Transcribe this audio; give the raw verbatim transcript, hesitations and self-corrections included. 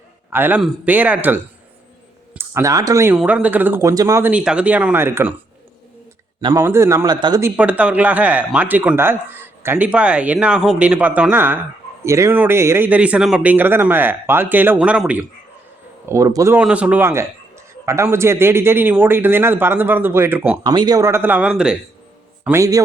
அதெல்லாம் பேராற்றல். அந்த ஆற்றலை நீ உணர்ந்துக்கிறதுக்கு கொஞ்சமாவது நீ தகுதியானவனாக இருக்கணும். நம்ம வந்து நம்மளை தகுதிப்படுத்தவர்களாக மாற்றிக்கொண்டால் கண்டிப்பாக என்ன ஆகும் அப்படின்னு பார்த்தோம்னா, இறைவனுடைய இறை தரிசனம் அப்படிங்கிறத நம்ம வாழ்க்கையில் உணர முடியும். ஒரு பொதுவாக ஒன்று சொல்லுவாங்க, பட்டாம்பூச்சியை தேடி தேடி நீ ஓடிக்கிட்டு இருந்தீங்கன்னா அது பறந்து பறந்து போயிட்டுருக்கும். அமைதியாக ஒரு இடத்துல அமர்ந்துரு, அமைதியாக.